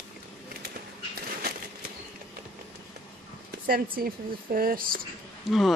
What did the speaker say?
17th of the 1st. Oh,